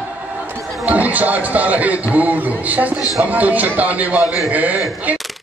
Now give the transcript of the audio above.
तू चाटता रहे धूल, हम तो चटाने वाले हैं।